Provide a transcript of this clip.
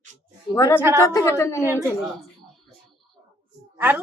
ঘরের ভিতর থেকে টেনে নিয়ে চলে গেছে। আর।